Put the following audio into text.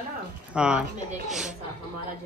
हाँ।